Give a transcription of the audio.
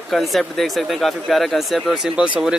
Concept देख सकते हैं, काफ़ी प्यारा कंसेप्ट और सिंपल सोबर।